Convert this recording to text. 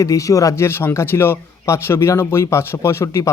দেশীয় রাজ্যের সংখ্যা ছিল 592, 565।